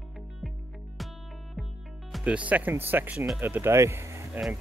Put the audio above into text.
The second section of the day,